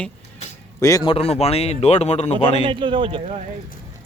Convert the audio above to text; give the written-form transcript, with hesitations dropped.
એક મોટરનું પાણી, દોઢ મોટરનું પાણી. એટલું રહેવા.